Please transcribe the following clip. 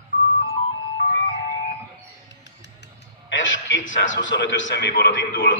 S225-ös személyvonat indul.